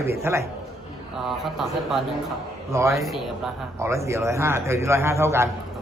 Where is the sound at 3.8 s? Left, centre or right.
Centre.